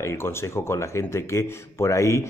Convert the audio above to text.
El consejo con la gente que por ahí.